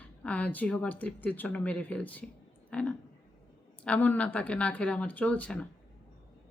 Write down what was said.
জিহ্বার তৃপ্তির জন্য মেরে ফেলছি, তাই না? এমন না তাকে না খেলে আমার চলছে না।